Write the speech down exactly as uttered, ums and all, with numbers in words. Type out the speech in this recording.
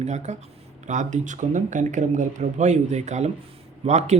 గాక. ప్రార్థించుకుందాం. కనికరం గల ప్రభు, ఈ ఉదయకాలం వాక్యం.